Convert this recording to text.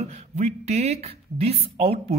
We take this output.